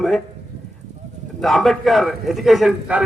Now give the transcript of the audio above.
இந்த அம்பேத்கர் எஜுகேஷன்.